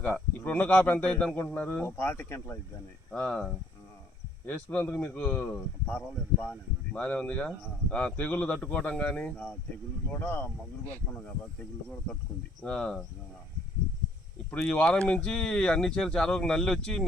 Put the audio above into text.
ఇప్పుడున్న కాపు ఎంత అయింది అనుకుంటున్నారు? 25 క్వింటలు అయిద్దని. వేసుకున్నందుకు మీకు పర్వాలేదు, బాగానే ఉంది. బాగానే ఉందిగా. తెగుళ్ళు తట్టుకోవటం కానీ? తెగుళ్ళు కూడా మందులు కొడుతున్నాం కదా, తెగుళ్ళు కూడా తట్టుకుంది. ఇప్పుడు ఈ వారం నుంచి అన్ని చీరలు చాలా వరకు నల్లి వచ్చి.